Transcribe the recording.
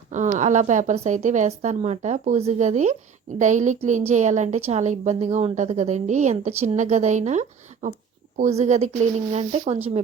అలా పేపర్స్ అయితే వేస్తాను అనమాట. పూజ గది డైలీ క్లీన్ చేయాలంటే చాలా ఇబ్బందిగా ఉంటుంది కదండి. ఎంత చిన్న గది అయినా పూజ గది క్లీనింగ్ అంటే కొంచెం.